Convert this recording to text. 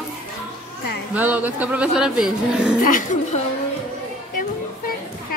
Tá. Vai logo antes que a professora veja. Tá bom. Eu vou pra cá.